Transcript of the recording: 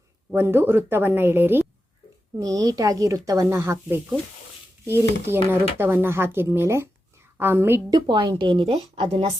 ಒಂದು ವೃತ್ತವನ್ನು ಎಳೆಯಿರಿ. ನೀಟಾಗಿ ವೃತ್ತವನ್ನು ಹಾಕಬೇಕು. ಈ ರೀತಿಯನ್ನು ವೃತ್ತವನ್ನು ಹಾಕಿದ ಮೇಲೆ ಆ ಮಿಡ್ ಪಾಯಿಂಟ್ ಏನಿದೆ ಅದನ್ನು.